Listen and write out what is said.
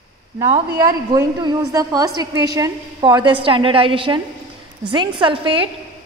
Now we are going to use the first equation for the standardization. Zinc sulfate.